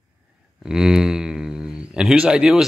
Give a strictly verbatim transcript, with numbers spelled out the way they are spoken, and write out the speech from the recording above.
Mm. And whose idea was